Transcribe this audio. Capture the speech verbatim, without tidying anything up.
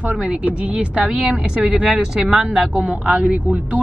Informe de que Gigi está bien, ese veterinario se manda como agricultura.